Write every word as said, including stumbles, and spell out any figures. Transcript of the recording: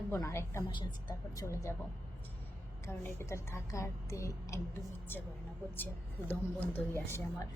থাকবো না, আর একটা মাস আছে, তারপর চলে যাব। কারণ এর ভিতর থাকাতে একদম ইচ্ছা করে না, বুঝছেন? দম বন্ধ হয়ে আসে আমার।